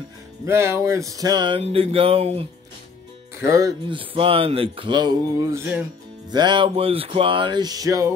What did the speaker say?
Now it's time to go. Curtains finally closing. That was quite a show.